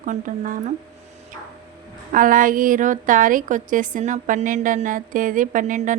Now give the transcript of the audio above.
అనుకుంటున్నాను. అలాగే ఈరోజు తారీఖు వచ్చేసిన 12వ తేదీ 12వ.